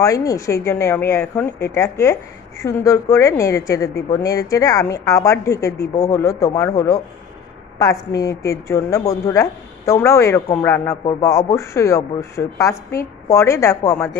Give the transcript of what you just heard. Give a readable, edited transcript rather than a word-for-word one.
হয়নি, সেই জন্যে আমি এখন এটাকে সুন্দর করে নেড়ে চেড়ে দিব। নেড়ে চেড়ে আমি আবার ঢেকে দিব হলো তোমার হলো 5 মিনিটের জন্য। বন্ধুরা, তোমরাও এরকম রান্না করবা অবশ্যই অবশ্যই। 5 মিনিট পরে দেখো আমাদের।